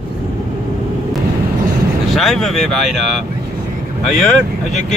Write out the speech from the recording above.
Daar zijn we weer bijna. Hier, als je een keer.